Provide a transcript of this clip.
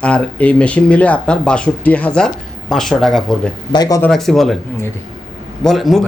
আর এই মেশিন মিলে আপনার 62,500 টাকা পড়বে। ভাই কত রাখছি বলেন? বলেন, মুখ।